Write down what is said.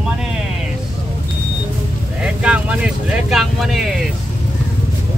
Manis. Lekang manis, lekang manis.